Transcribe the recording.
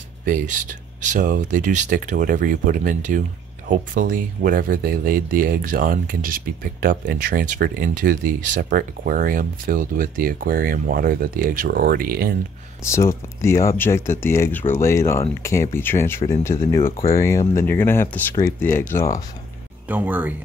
Based, so they do stick to whatever you put them into. Hopefully, whatever they laid the eggs on can just be picked up and transferred into the separate aquarium filled with the aquarium water that the eggs were already in. So if the object that the eggs were laid on can't be transferred into the new aquarium, then you're going to have to scrape the eggs off. Don't worry,